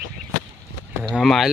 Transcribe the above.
આમાં.